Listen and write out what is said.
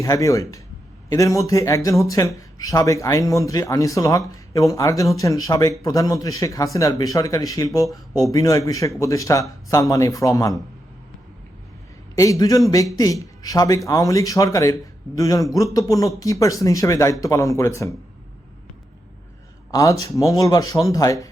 Heavyweight. এদের মধ্যে একজন হচ্ছেন সাবেক আইনমন্ত্রী আনিসুল হক এবং আরেকজন হচ্ছেন সাবেক প্রধানমন্ত্রী শেখ হাসিনার বেসরকারি শিল্প ও বিনিয়োগ বিষয়ক উপদেষ্টা সালমান এফ রহমান। এই দুজন ব্যক্তি সাবেক আওয়ামী লীগ সরকারের দুজন গুরুত্বপূর্ণ কি পার্সন হিসেবে দায়িত্ব পালন করেছেন। আজ মঙ্গলবার সন্ধ্যায়।